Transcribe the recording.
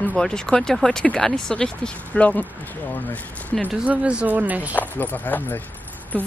Wollte. Ich konnte ja heute gar nicht so richtig vloggen. Ich auch nicht. Ne, du sowieso nicht. Ich vlogge heimlich. Du